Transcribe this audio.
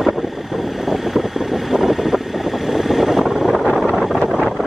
(no speech)